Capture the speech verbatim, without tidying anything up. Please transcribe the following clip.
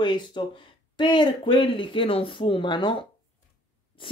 Questo per quelli che non fumano.